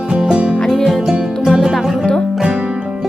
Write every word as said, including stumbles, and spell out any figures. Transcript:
आणि तुम्हाला दाखवतो.